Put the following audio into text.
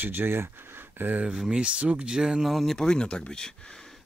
Się dzieje w miejscu, gdzie no, nie powinno tak być.